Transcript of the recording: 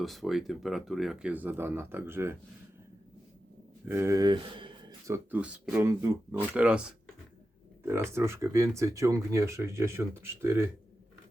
Do swojej temperatury, jak jest zadana. Także co tu z prądu? No teraz troszkę więcej ciągnie, 64.